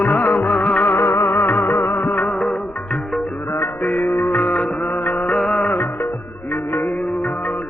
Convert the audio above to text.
আমার, রাতেও আধার দিনেও।